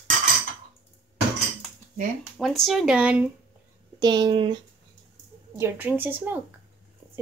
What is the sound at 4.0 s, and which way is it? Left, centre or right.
Speech, centre.